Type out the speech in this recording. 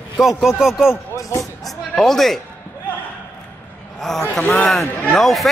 Go, go, go, go. Hold it. Oh, come on. No.